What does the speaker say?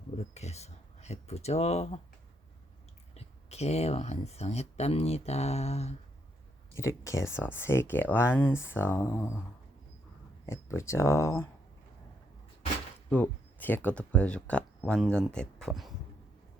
이렇게 해서 예쁘죠? 이렇게 완성했답니다. 이렇게 해서 3개 완성. 예쁘죠? 또 뒤에 것도 보여줄까? 완전 대품.